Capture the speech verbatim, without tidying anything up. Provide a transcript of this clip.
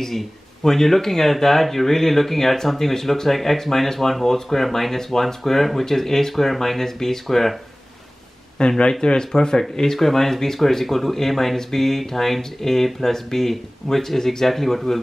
Easy. When you're looking at that, you're really looking at something which looks like x minus one whole square minus one square, which is a square minus b square. And right there is perfect. A square minus b square is equal to a minus b times a plus b, which is exactly what we'll